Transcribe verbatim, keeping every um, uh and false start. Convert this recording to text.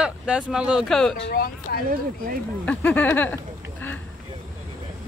That's my little coach.